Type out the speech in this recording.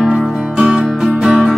(no speech)